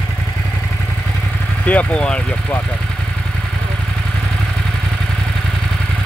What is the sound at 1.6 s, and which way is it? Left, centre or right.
Speech, centre.